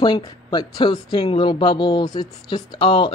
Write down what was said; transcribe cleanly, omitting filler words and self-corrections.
Clink, like toasting, little bubbles. It's just all